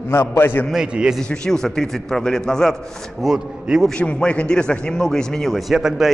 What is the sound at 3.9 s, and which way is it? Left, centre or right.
A man's voice, centre.